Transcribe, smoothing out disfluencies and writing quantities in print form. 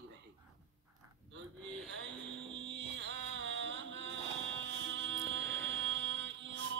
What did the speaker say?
فبأي آلاء.